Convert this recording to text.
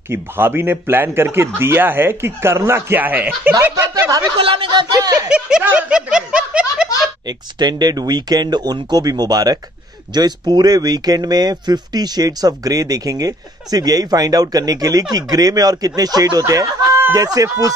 कि भाभी ने प्लान करके दिया है कि करना क्या है। बात बात पे भाभी को लाने का क्या है? जाओ এখান থেকে। एक्सटेंडेड वीकेंड उनको भी मुबारक जो इस पूरे वीकेंड में 50 shades of grey देखेंगे, सिर्फ यही फाइंड आउट करने के लिए कि ग्रे में और कितने शेड होते हैं, जैसे।